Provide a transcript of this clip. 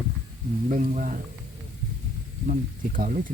เบิ่งว่า มันสิเข้าหรือสิ